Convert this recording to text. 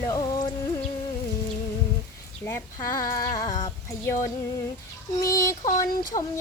ล้น และภาพยนตร์มีคนชม